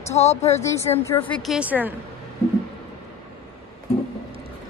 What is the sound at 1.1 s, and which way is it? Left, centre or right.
Speech, centre.